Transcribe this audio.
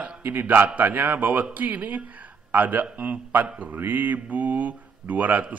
Ini datanya bahwa kini ada 4.200.